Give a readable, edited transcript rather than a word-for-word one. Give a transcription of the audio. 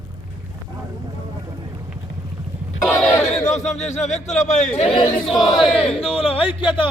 గుడిని ధ్వంసం చేసిన వ్యక్తులపై హిందువుల ఐక్యత.